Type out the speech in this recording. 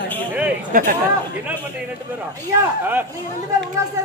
ஏய், என்ன பண்றீங்க ரெண்டு பேரும்? ஐயா, நீங்க ரெண்டு பேரும் ஒண்ணா.